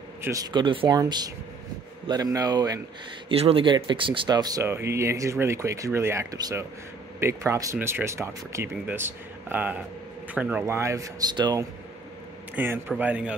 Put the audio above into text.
Just go to the forums, let him know, and he's really good at fixing stuff, so he's really quick, he's really active, so big props to Mr. Iscock for keeping this printer alive still and providing